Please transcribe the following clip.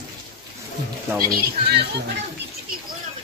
अस्सलाम वालेकुम।